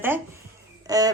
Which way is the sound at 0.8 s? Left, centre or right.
Centre.